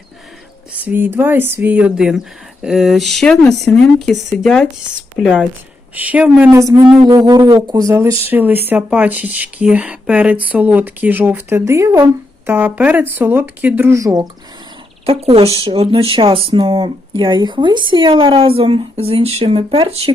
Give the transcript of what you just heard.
Свій 2 і свій 1. Ще насінинки сидять, сплять. Ще в мене з минулого року залишилися пачечки перець солодкий жовте диво та перець солодкий дружок. Також одночасно я їх висіяла разом з іншими перчиками.